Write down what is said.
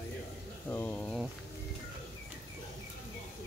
อ๋อ